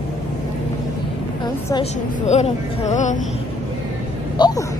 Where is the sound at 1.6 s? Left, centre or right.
Centre.